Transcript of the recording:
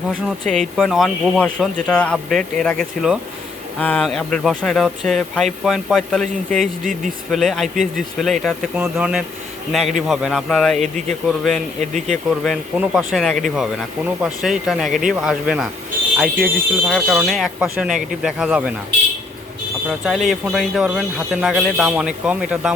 Version হচ্ছে 8.1 গো version, যেটা update এর আগে ছিল আপডেট ভার্সন। এটা হচ্ছে 5.45 ইঞ্চি HD display, IPS display. এটাতে কোনো ধরনের নেগেটিভ হবে না। আপনারা এদিকে করবেন, এদিকে করবেন, কোনো পাশে নেগেটিভ হবে না, কোনো পাশেই এটা নেগেটিভ আসবে না। আইপিএস ডিসপ্লে থাকার কারণে এক পাশে নেগেটিভ দেখা যাবে না। আপনারা চাইলে এই ফোনটা নিতে পারবেন হাতের নাগালে, দাম অনেক কম। এটার দাম।